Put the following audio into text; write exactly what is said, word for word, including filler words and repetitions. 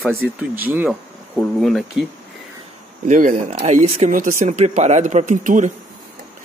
Fazer tudinho, ó, a coluna aqui. Valeu, galera? Aí esse caminhão tá sendo preparado para pintura.